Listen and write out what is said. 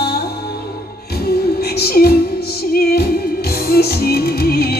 心心是。